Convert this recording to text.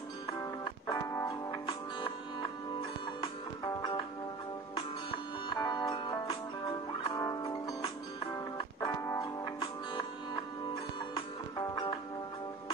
(no speech)